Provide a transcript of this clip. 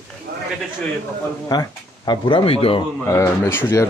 Dikkat et şöyle kapalı. Ha? Ha bura mıydı o? Meşhur yer.